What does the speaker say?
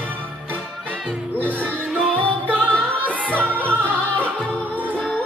西の母さん。